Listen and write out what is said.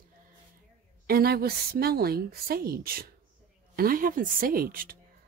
And I was smelling sage. And I haven't saged.